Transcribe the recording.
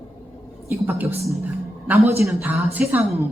이것밖에 없습니다. 나머지는 다 세상.